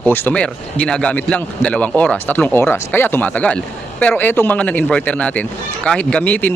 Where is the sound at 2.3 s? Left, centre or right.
Left.